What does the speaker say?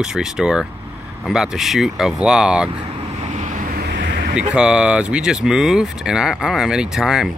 Grocery store. I'm about to shoot a vlog because we just moved and I don't have any time.